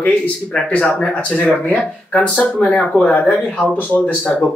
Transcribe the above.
इसकी प्रैक्टिस आपने अच्छे से करनी है। कंसेप्ट मैंने आपको बताया था कि how to solve this type of।